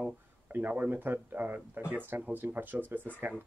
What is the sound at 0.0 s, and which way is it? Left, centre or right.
Speech, right.